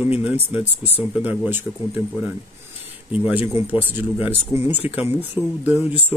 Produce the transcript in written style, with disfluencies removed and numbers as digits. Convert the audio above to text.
Dominantes na discussão pedagógica contemporânea. Linguagem composta de lugares comuns que camuflam o dano de sua